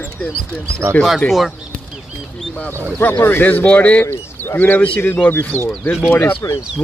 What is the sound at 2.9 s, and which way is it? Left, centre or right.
Speech, left.